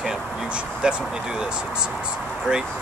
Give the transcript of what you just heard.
Camp. You should definitely do this. It's great.